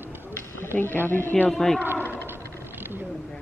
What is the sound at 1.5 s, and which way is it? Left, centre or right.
Speech, centre.